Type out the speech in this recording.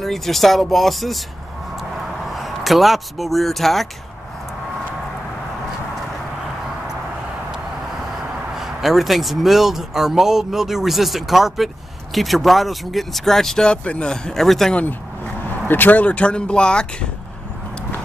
Underneath your saddle bosses. Collapsible rear tack. Everything's milled or mold, mildew resistant carpet. Keeps your bridles from getting scratched up and everything on your trailer turning black.